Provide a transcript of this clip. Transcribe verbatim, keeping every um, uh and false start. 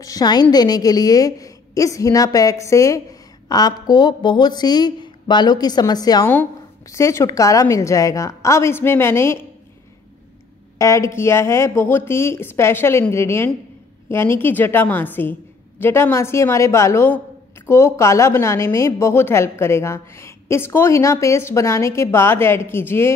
Shine देने के लिए इस हिना पैक से आपको बहुत सी बालों की समस्याओं से छुटकारा मिल जाएगा। अब इसमें मैंने ऐड किया है बहुत ही स्पेशल इंग्रेडिएंट यानी कि जटामासी। जटामासी हमारे बालों को काला बनाने में बहुत हेल्प करेगा। इसको हिना पेस्ट बनाने के बाद ऐड कीजिए।